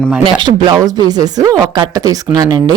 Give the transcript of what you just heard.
Next blouse pieces ఒక కట్ట తీసుకున్నానండి.